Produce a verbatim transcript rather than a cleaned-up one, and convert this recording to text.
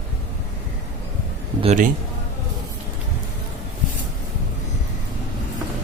ধরি।